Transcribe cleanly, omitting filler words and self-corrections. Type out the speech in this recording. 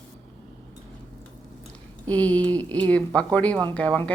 ఈ పకోడీ వంకాయ.